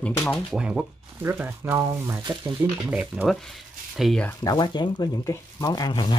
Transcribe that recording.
Những cái món của Hàn Quốc rất là ngon mà cách trang trí nó cũng đẹp nữa. Thì đã quá chán với những cái món ăn hàng ngày.